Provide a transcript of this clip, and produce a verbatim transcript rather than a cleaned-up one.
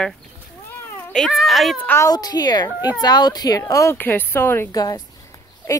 It's, it's out here. It's out here. Okay, sorry guys.